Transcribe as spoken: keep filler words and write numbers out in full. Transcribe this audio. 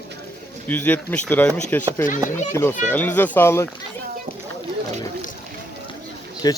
yüz yetmiş liraymış keçi peynirinin kilosu. Elinize sağlık. Keçi